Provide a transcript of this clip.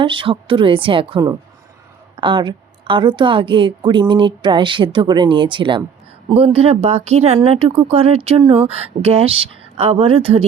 শক্ত রয়েছে এখনও। আর আরও তো আগে 20 মিনিট প্রায় সেদ্ধ করে নিয়েছিলাম। বন্ধুরা, বাকি রান্নাটুকু করার জন্য গ্যাস আবারও ধরিয়ে।